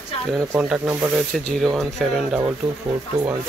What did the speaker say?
এখানে contact number রয়েছে 0172242 1।